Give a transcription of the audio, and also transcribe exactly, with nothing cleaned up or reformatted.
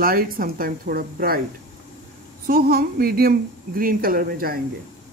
Light, sometime थोड़ा bright. सो हम medium green colour में जाएंगे।